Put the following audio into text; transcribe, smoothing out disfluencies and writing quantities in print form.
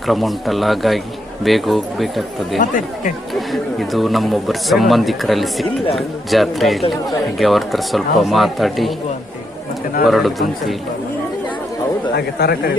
ಕ್ರಮ ಉಂಟಲ್ಲ, ಹಾಗಾಗಿ ಬೇಗ ಹೋಗ್ಬೇಕಾಗ್ತದೆ ಅಂತ. ಇದು ನಮ್ಮೊಬ್ಬರು ಸಂಬಂಧಿಕರಲ್ಲಿ ಸಿಕ್ಕಿದ್ರು ಜಾತ್ರೆಯಲ್ಲಿ, ಹಾಗೆ ಅವ್ರ ಹತ್ರ ಸ್ವಲ್ಪ ಮಾತಾಡಿ ಹೊರಡುದು ಅಂತೇಳಿ. ಹಾಗೆ ತರಕಾರಿ.